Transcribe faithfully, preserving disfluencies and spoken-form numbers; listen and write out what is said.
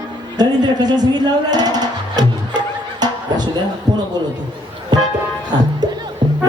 दलिंद्र कशा संगीत लावला रे? असू द्या, पुन्हा बोलवतो. हा.